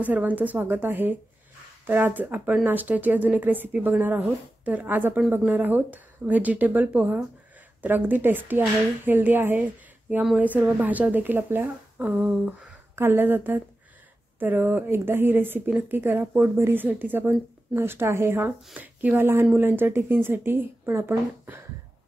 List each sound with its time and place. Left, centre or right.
0.0 s a woman's voice: right
16.4 s a woman's voice: right
18.8 s a woman's voice: right
21.0 s a woman's voice: right